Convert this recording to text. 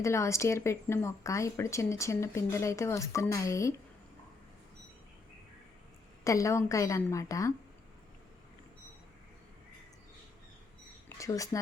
ఇది last year పెట్టిన మొక్క. ఇప్పుడు చిన్న చిన్న పిందెలు అయితే వస్తున్నాయి. తెల్ల వంకాయలు అన్నమాట. చూస్తున్నారు.